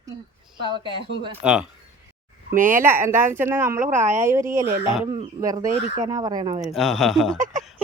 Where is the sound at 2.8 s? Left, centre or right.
Centre.